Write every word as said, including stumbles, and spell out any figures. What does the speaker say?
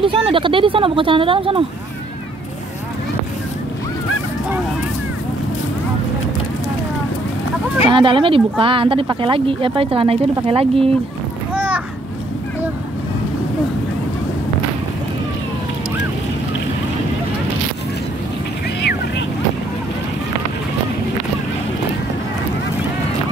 Di sana, deket dia di sana, buka celana dalam sana. Celana dalamnya dibuka, ntar dipakai lagi. Ya, apa celana itu dipakai lagi.